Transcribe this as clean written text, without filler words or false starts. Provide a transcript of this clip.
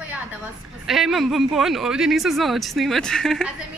A ja imam bombonu ovdje, nisam znala da ću snimat.